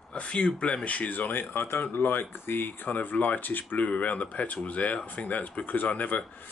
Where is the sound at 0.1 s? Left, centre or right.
Left.